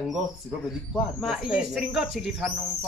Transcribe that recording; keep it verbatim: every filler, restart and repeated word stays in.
Stringozzi proprio di qua? Di Ma gli stringozzi li fanno un po'